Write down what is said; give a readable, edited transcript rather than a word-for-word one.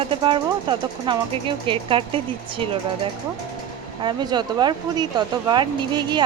পারবো ততক্ষণ আমাকে কেউ কেক কাটতে দিচ্ছিল না, দেখো। আর আমি যতবার ফুদি ততবার নিভে গিয়ে।